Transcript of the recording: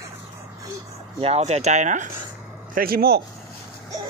อย่าเอาแต่ใจนะ ใส่ขี้โมก